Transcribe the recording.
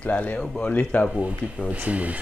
La lè yo ba w leta pou okipe yon timoun.